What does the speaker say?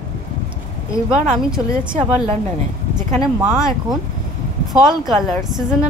এবার আমি চলে যাচ্ছি আবার লন্ডনে, যেখানে মা এখন ফল কালার সিজনাল।